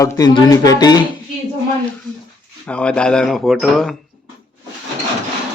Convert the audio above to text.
વખતની જૂની પેટી. આવા દાદાનો ફોટો.